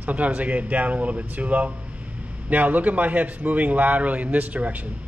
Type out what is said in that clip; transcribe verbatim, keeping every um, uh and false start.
Sometimes I get it down a little bit too low. Now look at my hips moving laterally in this direction.